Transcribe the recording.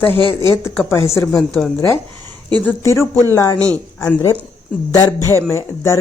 ಏತಕ್ಕಪ್ಪ ಹೆಸರು ಬಂತು ಅಂದರೆ, ಇದು ತಿರುಪುಲ್ಲಾಣಿ ಅಂದರೆ ದರ್ಬೆ.